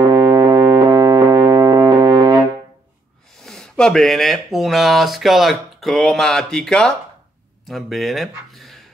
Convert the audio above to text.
Va bene, una scala cromatica, va bene.